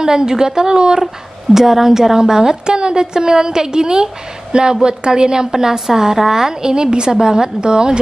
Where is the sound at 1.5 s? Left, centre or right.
Centre.